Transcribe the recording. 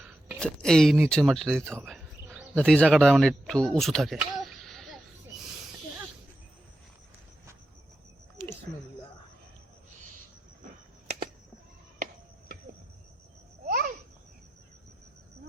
তো এই নিচে মাটিটা দিতে হবে যাতে এই জায়গাটা মানে একটু উঁচু থাকে।